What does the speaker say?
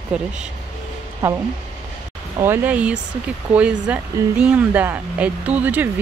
Xícaras, tá bom? Olha isso, que coisa linda! É tudo de